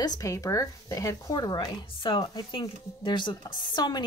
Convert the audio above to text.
This paper that had corduroy. So I think there's so many.